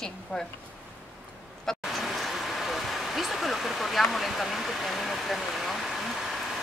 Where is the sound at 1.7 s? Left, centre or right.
Centre.